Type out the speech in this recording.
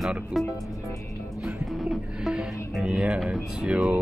နောက်တစ်ခုငရံအကျော်။